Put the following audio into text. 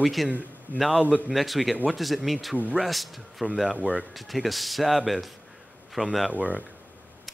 We can now look next week at what does it mean to rest from that work, to take a Sabbath from that work.